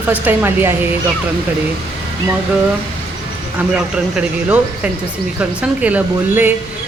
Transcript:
First time आली आहे डॉक्टरांकडे. मग आम्ही डॉक्टरांकडे गेलो, त्यांच्याशी मी कन्सर्न केलं, बोलले.